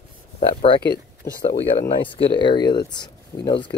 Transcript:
That bracket, just that we got a nice good area that's we know is